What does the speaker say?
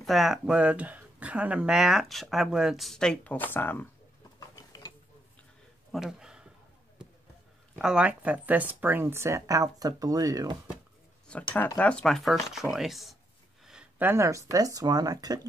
That would kind of match. I would staple some. I like that this brings it out the blue. So that's my first choice. Then there's this one. I could